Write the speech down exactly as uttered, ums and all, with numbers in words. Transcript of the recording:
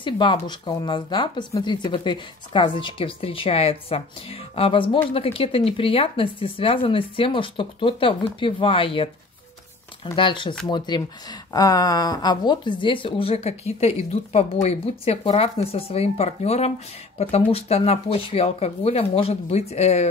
И бабушка у нас, да, посмотрите, в этой сказочке встречается. А, возможно, какие-то неприятности связаны с тем, что кто-то выпивает. Дальше смотрим. А, а вот здесь уже какие-то идут побои. Будьте аккуратны со своим партнером, потому что на почве алкоголя может быть э,